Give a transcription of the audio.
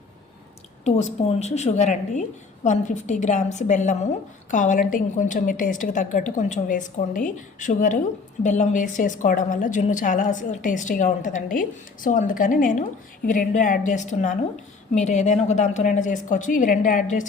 2 spoons sugar అండి. 150 grams బెల్లము. కావాలంటే ఇంకొంచెం మీ టేస్ట్కి తగ్గట్టు కొంచెం వేసుకోండి. షుగరు బెల్లం వేస్ట్ చేసుకోవడం వల్ల జున్ను చాలా టేస్టీగా ఉంటుందండి. సో అందుకని నేను ఇవి రెండు యాడ్ చేస్తున్నాను. మీరు ఏదైనా ఒక దాంతోనైనా చేసుకోవచ్చు. ఇవి రెండు యాడ్ చేసి.